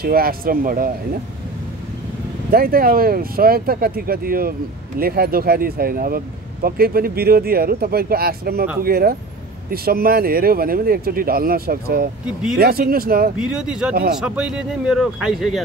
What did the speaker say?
सेवा आश्रमबाट होइन, जहीँ तहीँ अब सहयोग त कति कति यो लेखाजोखा नै छैन। अब पक्कै पनि विरोधीहरू तपाईँको आश्रममा पुगेर ती सम्मान हेऱ्यो भने पनि एकचोटि ढल्न सक्छ। यहाँ सुन्नुहोस् न, विरोधी जति सबैले नै मेरो खाइसकेका।